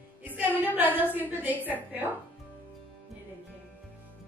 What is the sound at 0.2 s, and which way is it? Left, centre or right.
Music, right.